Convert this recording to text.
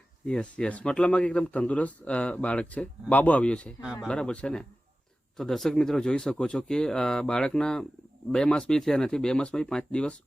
Yes, મતલબમાં કે એકદમ તંદુરસ્ત બાળક છે, બાબો આવ્યો છે. હા, બાબો. બરાબર છે ને? તો દર્શક મિત્રો, જોઈ શકો છો કે બાળકના 2 માસ બી થયા નથી, 2 માસમાં 5 દિવસ.